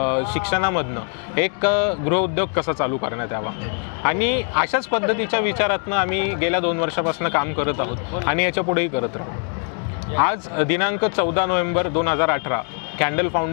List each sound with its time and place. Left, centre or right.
0.0 s speech: left
10.1 s speech: left